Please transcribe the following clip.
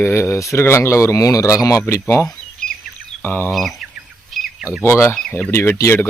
சிறுகிழங்குல ஒரு 3 ரகமாக பிரிப்போம். அது போக எப்படி வெட்டி எடுக்க.